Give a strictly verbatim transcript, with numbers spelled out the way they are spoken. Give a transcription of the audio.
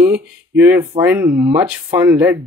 You will find much fun. Let.